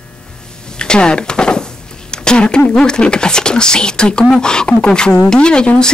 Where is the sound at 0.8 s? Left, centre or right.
Left.